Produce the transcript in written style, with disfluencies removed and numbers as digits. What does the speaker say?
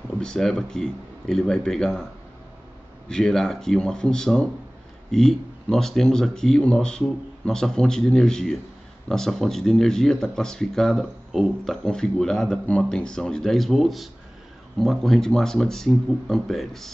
Observa que ele vai pegar, gerar aqui uma função e nós temos aqui nossa fonte de energia. Nossa fonte de energia está classificada ou está configurada com uma tensão de 10 volts, uma corrente máxima de 5 amperes.